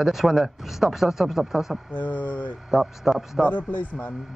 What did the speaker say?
This one there. Stop, stop, stop, stop, stop, stop. Wait, wait, wait, wait. Stop, stop, stop. Better place, man.